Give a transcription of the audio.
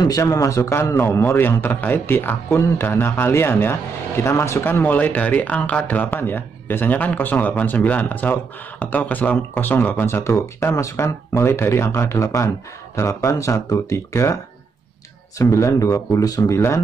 Bisa memasukkan nomor yang terkait di akun Dana kalian ya. Kita masukkan mulai dari angka 8 ya. Biasanya kan 089 atau 081. Kita masukkan mulai dari angka 8. 813 929.